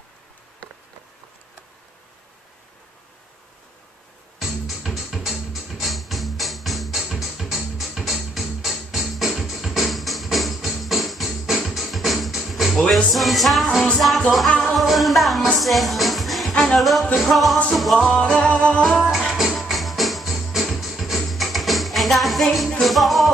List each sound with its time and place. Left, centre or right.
4.4 s music: centre
12.7 s music: centre
18.0 s music: centre
19.0 s music: centre